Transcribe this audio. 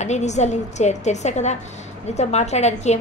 అన్ని నిజాలు నీకు తెలుసా కదా, నీతో మాట్లాడడానికి.